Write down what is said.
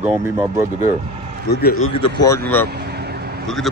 Gonna meet my brother there. Look at the parking lot. Look at the